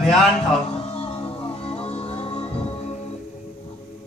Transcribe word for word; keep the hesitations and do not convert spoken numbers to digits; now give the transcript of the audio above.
Lian.